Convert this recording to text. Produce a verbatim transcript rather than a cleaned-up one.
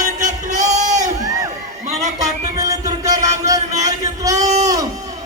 నాయకత్వం, మన కొత్తపల్లి దుర్గారావు గారి నాయకత్వం.